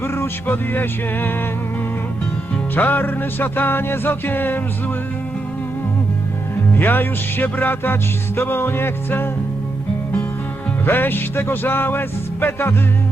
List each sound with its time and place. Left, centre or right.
0.0 s music: left
2.7 s music: left
6.7 s music: left
10.8 s music: left